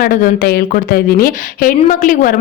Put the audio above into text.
ಮಾಡೋದು ಅಂತ ಹೇಳ್ಕೊಡ್ತಾ ಇದ್ದೀನಿ. ಹೆಣ್ಮಕ್ಳಿಗೆ.